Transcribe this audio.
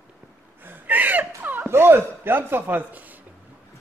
Los, wir haben's doch fast.